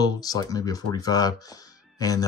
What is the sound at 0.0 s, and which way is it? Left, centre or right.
Speech, centre.